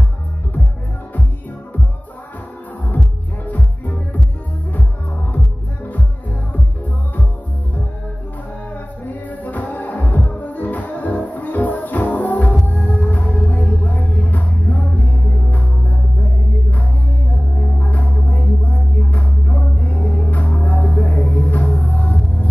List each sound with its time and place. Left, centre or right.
3.4 s music: left
9.0 s music: left
17.6 s music: left